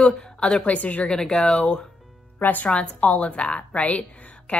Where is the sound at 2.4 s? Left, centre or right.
Left.